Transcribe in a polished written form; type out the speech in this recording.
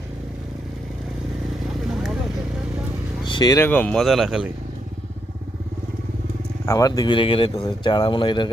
সেরকম মজা না খালি। আবার দিকে রেখে রেখেছে চারা মনে হয়। এটার।